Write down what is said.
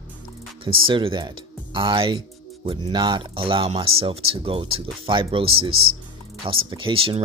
Consider that. I would not allow myself to go to the fibrosis calcification.